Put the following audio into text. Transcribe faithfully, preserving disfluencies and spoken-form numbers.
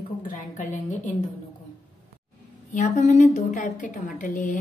को ग्राइंड कर लेंगे इन दोनों को। यहाँ पर मैंने दो टाइप के टमाटर लिए हैं।